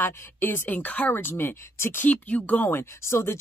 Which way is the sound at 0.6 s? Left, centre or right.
Left.